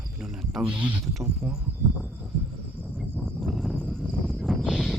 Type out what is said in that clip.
Nó là tao nó là cho puab.